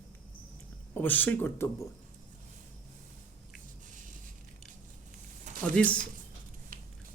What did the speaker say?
অবশ্যই কর্তব্য। হাদিস।